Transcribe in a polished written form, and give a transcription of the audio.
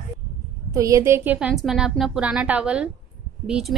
तो ये देखिए फ्रेंड्स, मैंने अपना पुराना टॉवल बीच में।